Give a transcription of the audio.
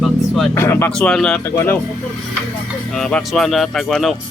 Box 1. Box 1 na Taguanao. Box 1 na Taguanao.